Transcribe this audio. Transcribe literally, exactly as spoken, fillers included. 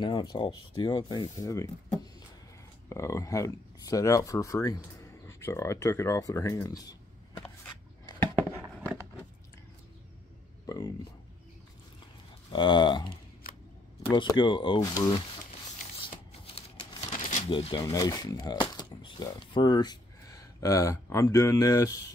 Now it's all steel. I think it's heavy. So I had it set out for free. So I took it off their hands. Boom. Uh, let's go over the donation hut and stuff. First, uh, I'm doing this.